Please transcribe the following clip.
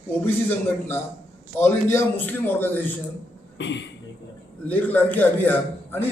OBC संघटना, all India Muslim organisation, लेक लाडकी अभियान आणि.